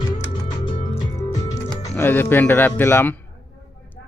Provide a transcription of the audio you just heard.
এই যে pen drive দিলাম।